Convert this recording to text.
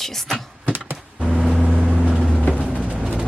Чисто.